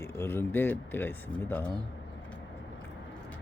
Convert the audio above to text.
어른될 때가 있습니다.